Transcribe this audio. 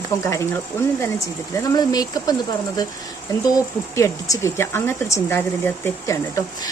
കാര്യങ്ങൾ ഒന്നും തന്നെ ചെയ്തിട്ടില്ല. നമ്മൾ മേക്കപ്പ് എന്ന് പറയുന്നത് എന്തോ പുട്ടി അടിച്ച് കയറ്റുക അങ്ങനത്തെ ഒരു ചിന്താഗതിന്റെ അത് തെറ്റാണ് കേട്ടോ.